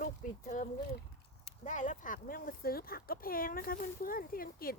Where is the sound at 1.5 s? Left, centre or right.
Left.